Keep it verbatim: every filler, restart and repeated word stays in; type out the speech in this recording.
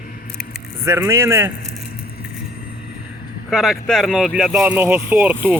Зернини. Характерно для даного сорту.